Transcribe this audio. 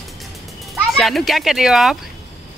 शानू क्या कर रहे हो आप?